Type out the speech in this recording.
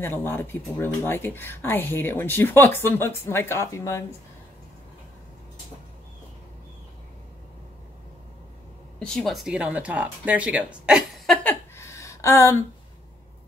That a lot of people really like it. I hate it when she walks amongst my coffee mugs. And she wants to get on the top. There she goes.